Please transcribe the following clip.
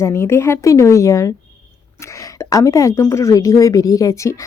জানিয়ে দিই happy new year. আমি তো একদম পুরো রেডি হয়ে বেরিয়ে গেছি।